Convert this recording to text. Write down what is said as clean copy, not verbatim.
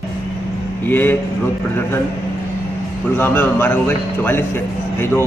ये विरोध प्रदर्शन पुलवामा में मारे गए 44 शहीदों।